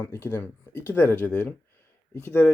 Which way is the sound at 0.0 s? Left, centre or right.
Left.